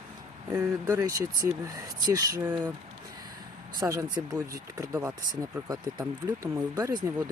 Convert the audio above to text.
До речі, ці ж саджанці будуть продаватися, наприклад, і там в лютому, і в березні.